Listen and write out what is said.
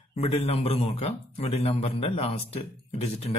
Middle number നോക്കുക. Middle നമ്പറിന്റെ last ഡിജിറ്റിന്റെ